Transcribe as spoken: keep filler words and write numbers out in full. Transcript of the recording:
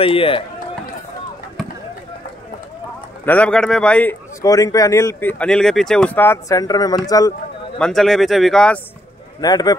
रही है। नजफगढ़ में भाई स्कोरिंग पे अनिल, अनिल के पीछे उस्ताद, सेंटर में मंचल, मंचल के पीछे विकास, नेट पे।